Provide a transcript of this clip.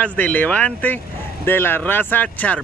De Levante de la raza.